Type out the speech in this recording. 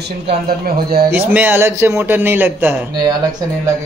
Machine का अंदर में हो जाएगा। इसमें अलग से मोटर नहीं लगता है? नहीं, अलग से नहीं लगेगा।